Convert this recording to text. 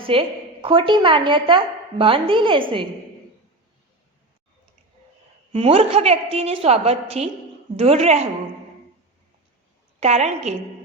ખોટી માન્યતા બાંધી લેશે. મૂર્ખ વ્યક્તિની સોબતથી દૂર રહેવું, કારણ કે.